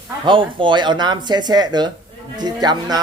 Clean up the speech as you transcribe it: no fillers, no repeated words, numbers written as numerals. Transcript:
เฮาฝอยเอาน้ำแซะๆ เด้อ ที่จ้ำน้